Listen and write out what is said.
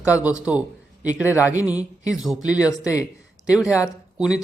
बसतो. इकडे रागिनी ही झोपलेली असते. तेवढ्यात कुणी.